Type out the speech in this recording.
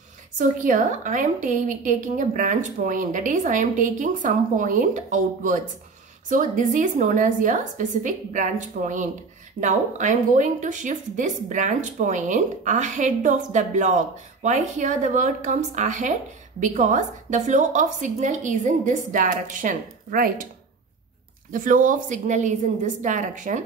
So here I am taking a branch point, that is I am taking some point outwards. So this is known as a specific branch point. Now I am going to shift this branch point ahead of the block. Why here the word comes ahead? Because the flow of signal is in this direction, right? The flow of signal is in this direction.